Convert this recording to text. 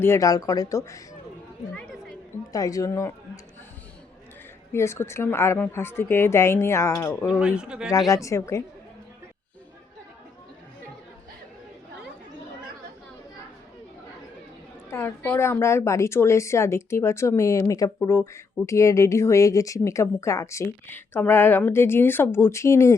দিয়ে ডাল করে, তো তাই জন্য জিজ্ঞেস করছিলাম। আর আমার ভাস্তিকে দেয়নি, আর ওই রাগাচ্ছে ওকে। তারপরে আমরা বাড়ি চলে এসেছি। আর দেখতেই পাচ্ছ আমি মেকআপ পুরো উঠিয়ে রেডি হয়ে গেছি, মেকআপ মুখে আছেই। তো আমরা আমাদের জিনিস সব গুছিয়ে নিয়ে।